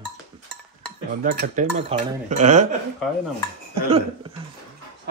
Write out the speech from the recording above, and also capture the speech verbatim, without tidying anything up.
آندا کھٹے میں کھانے نیں، کھائے نا۔